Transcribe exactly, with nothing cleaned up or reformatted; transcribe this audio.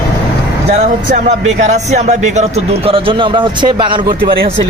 যারা হচ্ছে আমরা বেকার আছি, আমরা বেকারত্ব দূর করার জন্য আমরা হচ্ছে বাগান করতে পারি হচ্ছে।